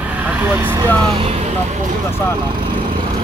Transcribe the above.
Na kiuhalisia tunakupongeza sana.